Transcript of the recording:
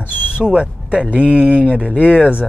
Sua telinha, beleza?